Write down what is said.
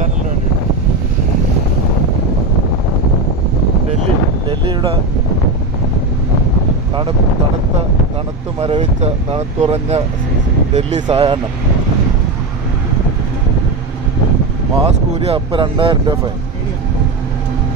ചാനലിന് വേണ്ടിയിട്ട്. ഡൽഹിയുടെ തണുത്ത് മരവിച്ച തണുത്തുറഞ്ഞ ഡൽഹി സായാഹ്നം. മാസ്ക് ഊരി അപ്പം 2000 രൂപ ഫൈൻ.